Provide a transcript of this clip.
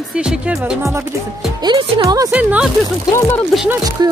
Şemsiye şeker var, onu alabilirsin. Elif Sinem ama sen ne yapıyorsun? Kuralların dışına çıkıyorsun.